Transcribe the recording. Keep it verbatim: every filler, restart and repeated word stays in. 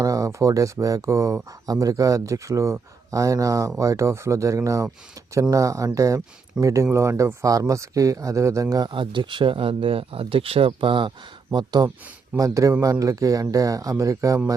Four days back America అధ్యక్షులు ఆయన white హౌస్లో జరిగిన చిన్న అంటే మీటింగ్లో అంటే ఫార్మర్స్కి, అదేవిధంగా అధ్యక్ష అదే అధ్యక్ష ప- మొత్తం మంత్రి మండలికి, అంటే అమెరికా.